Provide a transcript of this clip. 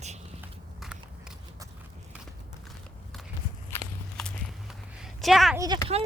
자, 이제.